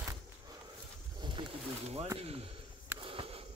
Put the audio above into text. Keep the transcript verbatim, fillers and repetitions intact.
On take the Giovanni.